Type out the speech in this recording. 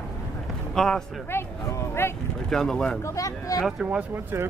Awesome. Right down the lens. Go back there. Justin wants one too.